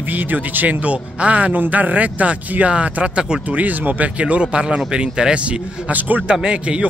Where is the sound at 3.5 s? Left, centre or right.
Right.